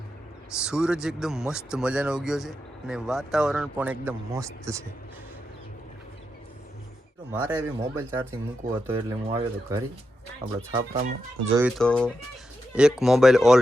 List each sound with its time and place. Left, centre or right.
0.6 s speech: centre
7.3 s speech: centre
10.4 s speech: right
11.8 s speech: centre